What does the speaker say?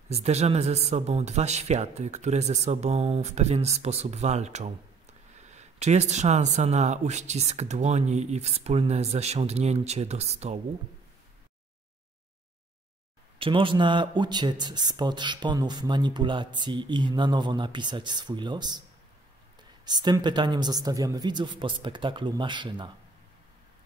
Zderzamy ze sobą dwa światy, które ze sobą w pewien sposób walczą. Czy jest szansa na uścisk dłoni i wspólne zasiądnięcie do stołu? Czy można uciec spod szponów manipulacji i na nowo napisać swój los? Z tym pytaniem zostawiamy widzów po spektaklu Maszyna.